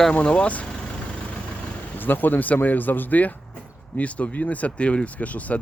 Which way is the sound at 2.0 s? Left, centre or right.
Left.